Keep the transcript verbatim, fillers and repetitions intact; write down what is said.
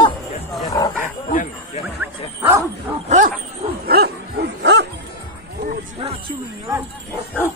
Gel, gel, gel, gel.